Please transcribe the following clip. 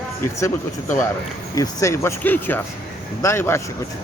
І це ми хочемо товари. І в цей важкий час, найважче.